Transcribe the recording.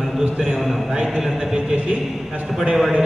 మనం చూస్తూనే ఉన్నాం. రాయితీలంతా పెంచేసి కష్టపడేవాడు.